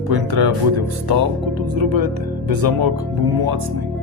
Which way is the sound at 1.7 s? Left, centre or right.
Right.